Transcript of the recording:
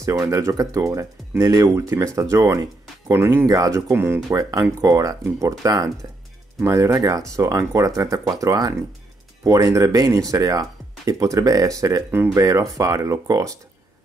Del giocatore nelle ultime stagioni, con un ingaggio comunque ancora importante. Ma il ragazzo ha ancora 34 anni, può rendere bene in Serie A e potrebbe essere un vero affare low cost.